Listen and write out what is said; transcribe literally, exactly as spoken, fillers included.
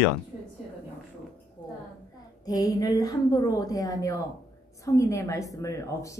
确切的描述，但 대인을 함부로 대하며 성인의 말씀을 없이.